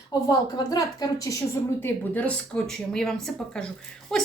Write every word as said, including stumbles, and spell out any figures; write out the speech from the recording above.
Овал, квадрат, коротше, що зроблю, те й буде. Розкочуємо, я вам все покажу. Ось.